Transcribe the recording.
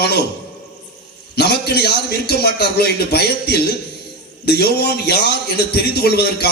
நமக்குன்னு யாரும் இருக்க மாட்டார்களோ என்று பயத்தில் இந்த யோவான் யார் என்று தெரிந்து கொள்வதற்காக.